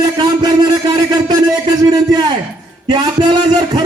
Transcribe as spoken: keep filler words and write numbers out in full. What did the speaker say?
काम करणाऱ्या कार्यकर्त्यांना एकच विनंती आहे की आपल्याला जर खरं.